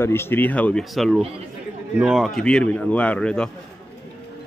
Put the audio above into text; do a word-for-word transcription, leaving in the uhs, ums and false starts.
يشتريها وبيحصل له نوع كبير من أنواع الرضا.